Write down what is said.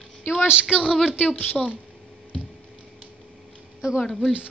Eu acho que ele reverteu, pessoal. Agora vou-lhe.